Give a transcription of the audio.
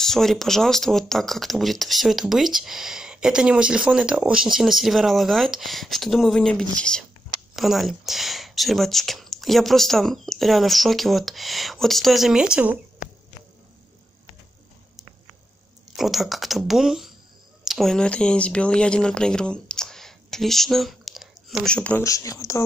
Сори, пожалуйста, вот так как-то будет все это быть. Это не мой телефон, это очень сильно сервера лагает, что, думаю, вы не обидитесь. Погнали. Все, ребяточки. Я просто реально в шоке. Вот что я заметил. Вот так как-то бум. Ой, ну это я не сбил. Я 1-0 проигрывал. Отлично. Нам еще проигрыша не хватало.